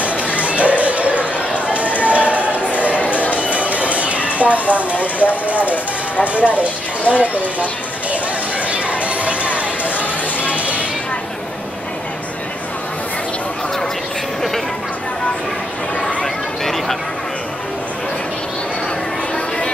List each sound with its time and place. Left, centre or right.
0.0 s chatter: right
1.7 s run: right
3.3 s music: right
4.4 s speech: right
8.6 s chatter: right
9.0 s a sound: right
10.4 s music: right
16.2 s chatter: centre